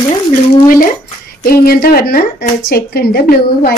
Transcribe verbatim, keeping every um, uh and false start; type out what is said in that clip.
ബ്ലൂവില് ഇങ്ങനത്തെ വരുന്ന ചെക്ക് ഉണ്ട്, ബ്ലൂ.